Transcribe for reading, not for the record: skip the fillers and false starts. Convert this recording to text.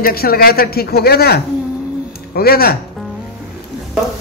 Injection लगाया था, ठीक हो गया था? हो गया था।